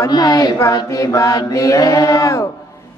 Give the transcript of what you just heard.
ให้ปฏิบัติดีแล้ว